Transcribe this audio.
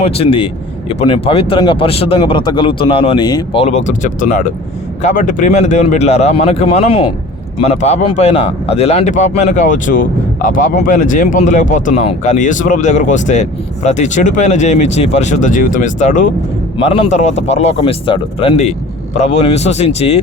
వచ్చింది, ఇప్పుడు నేను పవిత్రంగా పరిశుద్ధంగా బ్రతకగలుగుతున్నాను అని పౌలు భక్తుడు చెప్తున్నాడు. కాబట్టి ప్రియమైన దేవుని బిడ్డలారా, మనకు మనము మన పాపం పైన, అది ఎలాంటి పాపమైనా కావచ్చు, ఆ పాపం పైన జయం పొందలేకపోతున్నాం. కానీ యేసుప్రభు దగ్గరకు వస్తే ప్రతి చెడు పైన జయమిచ్చి పరిశుద్ధ జీవితం ఇస్తాడు. మరణం తర్వాత పరలోకం ఇస్తాడు. రండి, ప్రభువుని విశ్వసించి.